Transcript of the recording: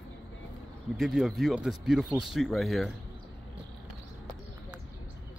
Let me give you a view of this beautiful street right here.